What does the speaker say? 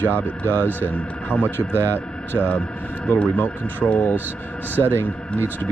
Job it does and how much of that little remote controls setting needs to be.